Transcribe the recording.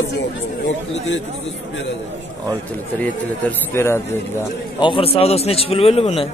6 litr 7 litr sut beradi. 6 litr 7 litr sut beradi dedilar. Oxir savdosi necha pul bo'ldi buni?